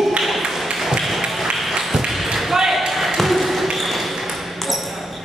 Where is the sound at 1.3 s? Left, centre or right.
Centre.